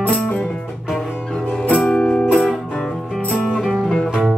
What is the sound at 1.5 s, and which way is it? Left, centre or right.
Music, left.